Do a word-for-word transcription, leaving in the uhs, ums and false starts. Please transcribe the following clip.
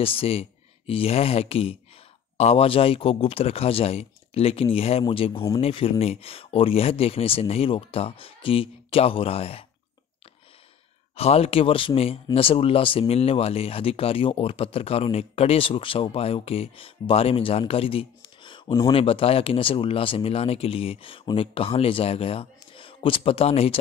से यह है कि आवाजाही को गुप्त रखा जाए, लेकिन यह मुझे घूमने फिरने और यह देखने से नहीं रोकता कि क्या हो रहा है। हाल के वर्ष में नसरुल्लाह से मिलने वाले अधिकारियों और पत्रकारों ने कड़े सुरक्षा उपायों के बारे में जानकारी दी। उन्होंने बताया कि नसरुल्लाह से मिलाने के लिए उन्हें कहां ले जाया गया, कुछ पता नहीं।